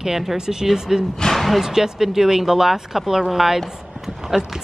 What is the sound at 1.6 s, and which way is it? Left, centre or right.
Speech, centre.